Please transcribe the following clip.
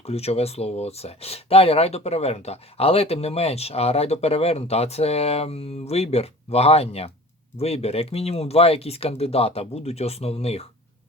Ключове слово оце. Далі, райдо перевернута. Але тим не менш, а райдо перевернута, а це вибір, вагання. Вибір. Як мінімум два якісь кандидата будуть основних.